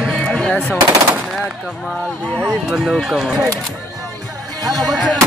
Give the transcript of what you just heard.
ایسا کمال دی ہے جی بندوق کمال۔